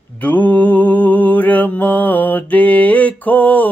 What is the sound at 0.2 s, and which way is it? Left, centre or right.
Mantra, centre.